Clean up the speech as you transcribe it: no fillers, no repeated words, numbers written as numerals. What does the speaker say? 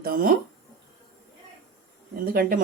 ఎందుకంటే.